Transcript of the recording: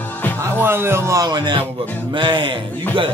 I went a little long on that one, but man, you gotta.